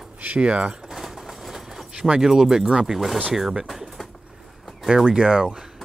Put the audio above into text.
She might get a little bit grumpy with us here, but there we go.